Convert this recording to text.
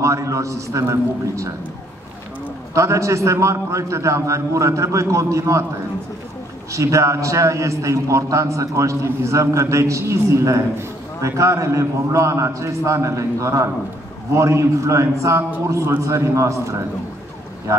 Marilor sisteme publice. Toate aceste mari proiecte de anvergură trebuie continuate și de aceea este important să conștientizăm că deciziile pe care le vom lua în acest an electoral vor influența cursul țării noastre. Iar